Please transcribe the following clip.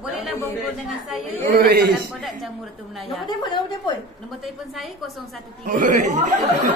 Bolehlah berhubung dengan saya Uish. Produk jamu Ratu Melayang. Nombor telefon, nombor telefon. Nombor telefon saya 013.